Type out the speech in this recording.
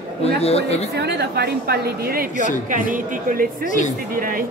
Una collezione da far impallidire i più accaniti collezionisti, direi.